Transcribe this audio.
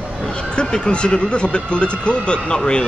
Which could be considered a little bit political, but not really.